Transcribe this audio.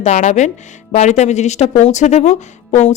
দাঁড়াবেন, বাড়িতে আমি জিনিসটা পৌঁছে দেবো।